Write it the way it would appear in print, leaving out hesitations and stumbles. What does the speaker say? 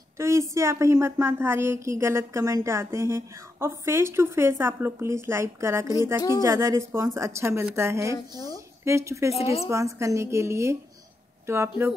तो इससे आप हिम्मत मत हारिए कि गलत कमेंट आते हैं। और face to face आप लोग प्लीज़ लाइव करा करिए ताकि ज़्यादा रिस्पॉन्स अच्छा मिलता है face to face response करने के लिए। तो आप लोग।